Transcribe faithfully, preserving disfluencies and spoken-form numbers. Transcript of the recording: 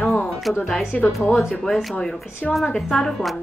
저도 날씨도 더워지고 해서 이렇게 시원하게 자르고 왔는데.